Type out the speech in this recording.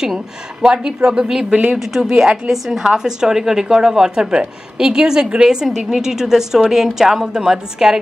What he probably believed to be at least in half historical record of Arthur Blair. He gives a grace and dignity to the story and charm of the mother's character.